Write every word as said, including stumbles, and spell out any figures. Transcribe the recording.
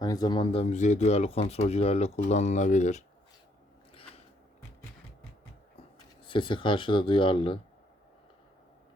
Aynı zamanda müziğe duyarlı kontrolcülerle kullanılabilir. Sese karşı da duyarlı.